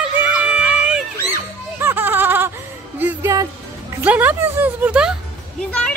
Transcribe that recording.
Geldik. Biz geldik. Kızlar ne yapıyorsunuz burada? Biz orada.